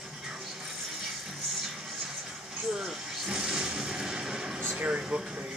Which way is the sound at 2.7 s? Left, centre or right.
Centre.